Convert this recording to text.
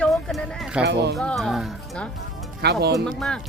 จ๊กกันนะ ครับผม ก็เนาะ ครับผม ขอบคุณมาก